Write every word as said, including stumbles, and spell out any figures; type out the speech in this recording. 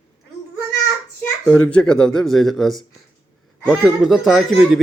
Bunu atacağım. Örümcek adam değil mi Zeynep Naz? Bakın burada takip ediyor.